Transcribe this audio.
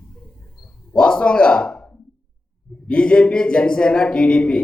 వాస్తవంగా BJP, Janasena, TDP.